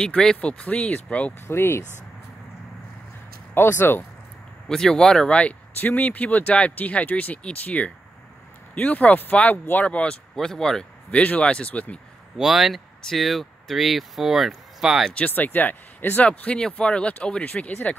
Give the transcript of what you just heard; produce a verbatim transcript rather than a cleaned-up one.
Be grateful, please, bro, please. Also, with your water, right? Two million people die of dehydration each year. You can pour five water bottles worth of water. Visualize this with me. One, two, three, four, and five. Just like that. It's not plenty of water left over to drink. Isn't that